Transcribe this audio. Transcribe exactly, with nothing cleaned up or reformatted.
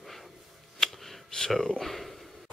So.